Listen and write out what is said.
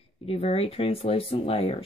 You do very translucent layers.